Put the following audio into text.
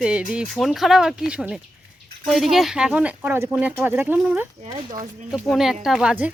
তেরি phone খারাপ আর কি শোনে। তো এদিকে এখন কটা বাজে? 12:45 বাজে, দেখলাম না আমরা? তো 12:45 বাজে।